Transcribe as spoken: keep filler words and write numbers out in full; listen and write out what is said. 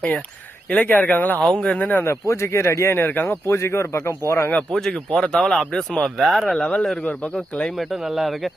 இலக்கியா இருக்காங்களா, அவங்க வந்து அந்த பூஜைக்கு ரெடியாயின்னு இருக்காங்க. பூஜைக்கு ஒரு பக்கம் போகிறாங்க. பூஜைக்கு போகிற தவளை அப்படியே சும்மா வேற லெவலில் இருக்கு. ஒரு பக்கம் கிளைமேட்டும் நல்லா இருக்கு.